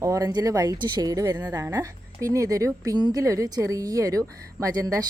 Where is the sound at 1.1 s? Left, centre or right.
Right.